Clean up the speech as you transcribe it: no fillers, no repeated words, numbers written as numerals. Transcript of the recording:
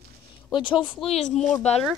Which hopefully is more better.